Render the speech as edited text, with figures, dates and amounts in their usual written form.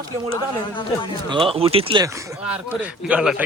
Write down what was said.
हो, उठीतले. गळा.